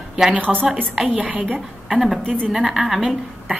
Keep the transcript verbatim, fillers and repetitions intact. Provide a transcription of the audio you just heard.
يعني خصائص اي حاجة أنا ببتدي ان أنا اعمل.